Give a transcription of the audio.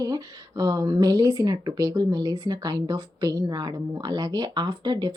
మెలేసినట్టు, పేగులు మెలేసిన kind of pain రావడము. అలాగే ఆఫ్టర్.